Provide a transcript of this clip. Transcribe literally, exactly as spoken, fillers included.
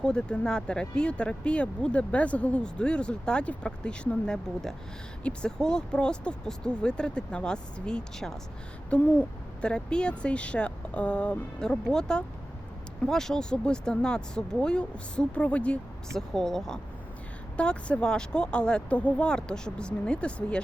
Ходите на терапію, терапія буде безглуздою, результатів практично не буде. І психолог просто впусту витратить на вас свій час. Тому терапія – це ще е, робота ваша особиста над собою в супроводі психолога. Так, це важко, але того варто, щоб змінити своє.